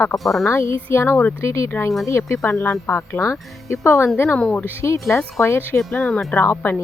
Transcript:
பார்க்க போகிறோன்னா ஈஸியான ஒரு 3D drawing வந்து எப்படி பண்ணலான்னு பார்க்கலாம். இப்போ வந்து நம்ம ஒரு ஷீட்டில் ஸ்கொயர் ஷேப்பில் நம்ம ட்ரா பண்ணி.